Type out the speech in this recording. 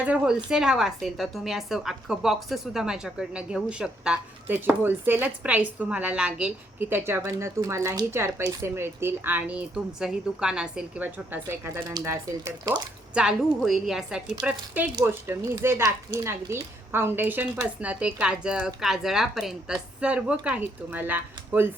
जर होलसेल हवा असेल तर तुम्ही असं अख्खं बॉक्ससुद्धा माझ्याकडनं घेऊ शकता. त्याची होलसेलच प्राईस तुम्हाला लागेल की त्याच्यामधनं तुम्हालाही चार पैसे मिळतील आणि तुमचंही दुकान असेल किंवा छोटासा एखादा धंदा असेल तर तो चालू होईल. यासाठी प्रत्येक गोष्ट मी जे दाखवीन, अगदी फाउंडेशनपासनं ते काजळापर्यंत सर्व काही तुम्हाला होलसेल.